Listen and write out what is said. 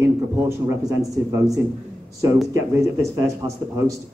In proportional representative voting. So get rid of this first past the post.